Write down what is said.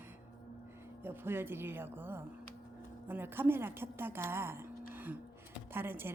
이거 보여드리려고 오늘 카메라 켰다가 다른 제.